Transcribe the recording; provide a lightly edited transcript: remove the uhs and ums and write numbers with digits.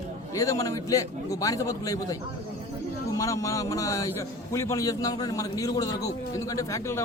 లేదా మనం ఇట్లే ఇంకో బానిస బతుకులు అయిపోతాయి. ఇప్పుడు మన మన మన ఇక కూలీ పనులు చేస్తున్నాం అనుకుంటే మనకు నీరు కూడా దొరకవు. ఎందుకంటే ఫ్యాక్టరీలు.